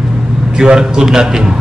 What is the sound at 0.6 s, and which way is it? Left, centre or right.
Speech, right.